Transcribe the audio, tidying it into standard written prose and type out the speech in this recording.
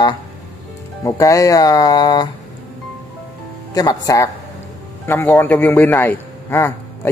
Một cái mạch sạc 5V cho viên pin này ha.